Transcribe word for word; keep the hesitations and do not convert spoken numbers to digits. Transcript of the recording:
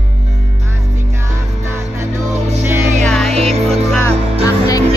אז תיקח את הכדור שיעיף אותך.